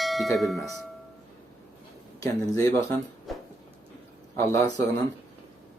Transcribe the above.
Bitebilmez. Kendinize iyi bakın. Allah'a sığının.